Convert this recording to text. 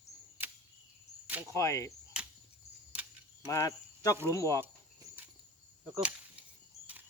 ต้องค่อย มาจอกหลุมออก แล้วก็